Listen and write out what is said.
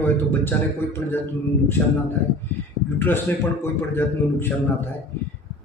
હોય તો બચ્ચાને કોઈ પણ જાતનું નુકસાન ના થાય, યુટ્રસને પણ કોઈ પણ જાતનું નુકસાન ના થાય.